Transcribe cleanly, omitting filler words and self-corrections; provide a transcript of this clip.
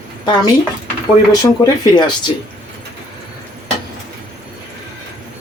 তা আমি পরিবেশন করে ফিরে আসছি।